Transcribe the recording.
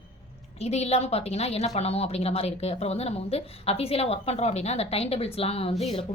இது இல்லாமல் பார்த்தீங்கன்னா என்ன பண்ணணும் அப்படிங்கிற மாதிரி இருக்குது. அப்புறம் வந்து நம்ம வந்து அஃபீஷியலாக ஒர்க் பண்ணுறோம் அப்படின்னா அந்த டைம் டேபிள்ஸ்லாம் வந்து இதில்.